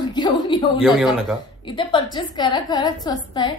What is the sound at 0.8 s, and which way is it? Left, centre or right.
Speech, centre.